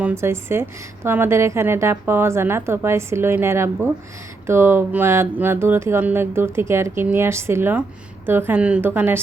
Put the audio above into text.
মন চাইছে। তো আমাদের এখানে ডাব পাওয়া যায় না, তো পাইছিল ইনার আব্বু, তো দূর থেকে অনেক দূর থেকে আর কি নিয়ে আসছিল। তো ওখানে দোকানের।